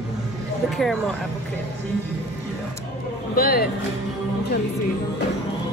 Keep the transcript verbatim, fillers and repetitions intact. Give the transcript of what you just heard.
The caramel apple cake. But I'm trying to see.